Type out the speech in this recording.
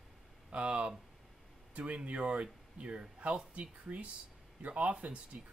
Doing your health decrease, your offense decrease.